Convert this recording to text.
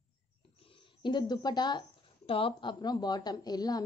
இந்த துப்பட்டா, டாப் அப்புறம் பாட்டம் எல்லாமே.